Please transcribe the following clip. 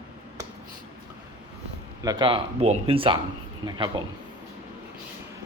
แล้วก็บวมขึ้นสันนะครับผม